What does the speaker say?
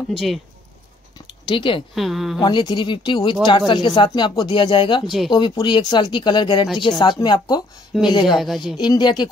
जी। ठीक है, हाँ। ओनली 350 विद 4 साल के साथ में आपको दिया जाएगा, वो भी पूरी 1 साल की कलर गारंटी के साथ में आपको मिलेगा। इंडिया के।